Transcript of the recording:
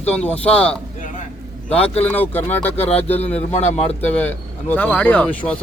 ಒಂದು ಹೊಸ ದಾಖಲೆ ನಾವು ಕರ್ನಾಟಕ ರಾಜ್ಯದಲ್ಲಿ ನಿರ್ಮಾಣ ಮಾಡ್ತೇವೆ ಅನ್ನುವ ಸಂಪೂರ್ಣ ವಿಶ್ವಾಸ.